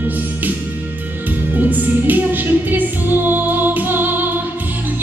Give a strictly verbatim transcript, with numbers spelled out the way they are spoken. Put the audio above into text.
Уцелевших три слова.